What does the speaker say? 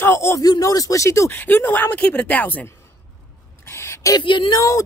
Her off, you notice what she do. You know what? I'm gonna keep it 1,000. If you know